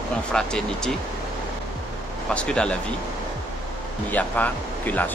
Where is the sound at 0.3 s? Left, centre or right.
Centre.